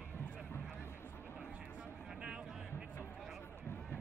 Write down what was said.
Seven outfits for the Duchess. And now it's off to California.